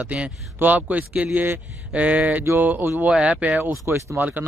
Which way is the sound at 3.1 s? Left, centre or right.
Centre.